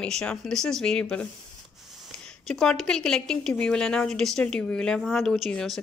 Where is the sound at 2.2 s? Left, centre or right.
Centre.